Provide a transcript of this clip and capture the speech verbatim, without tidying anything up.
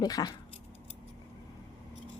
ด้วยค่ะ